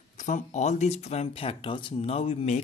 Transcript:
From all these prime factors, now we make